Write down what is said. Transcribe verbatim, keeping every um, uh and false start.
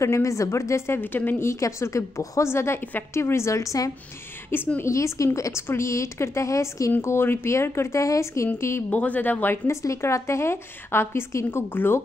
करने में ज़बरदस्त है। Vitamin E capsule के बहुत ज़्यादा इफ़ेक्टिव रिजल्ट्स हैं। इसमें ये स्किन को एक्सफोलिएट करता है, स्किन को रिपेयर करता है, स्किन की बहुत ज़्यादा वाइटनेस लेकर आता है, आपकी स्किन को ग्लो।